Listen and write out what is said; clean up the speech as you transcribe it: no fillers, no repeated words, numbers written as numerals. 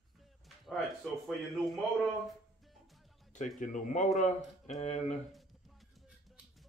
All right, so for your new motor, take your new motor and